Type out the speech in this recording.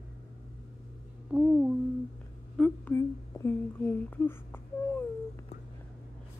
Boy, Blippi going to sleep.